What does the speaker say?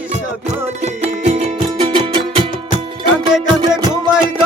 সকলি। কান্দে কান্দে ঘুমাই।